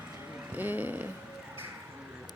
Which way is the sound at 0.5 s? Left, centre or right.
Right.